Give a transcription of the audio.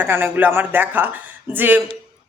কারণ এগুলো আমার দেখা যে।